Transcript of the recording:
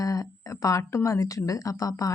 പാട്ടും വന്നിട്ടുണ്ട്. അപ്പോൾ ആ